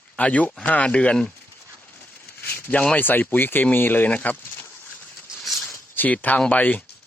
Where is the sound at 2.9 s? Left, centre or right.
Left.